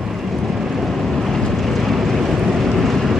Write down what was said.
(no speech)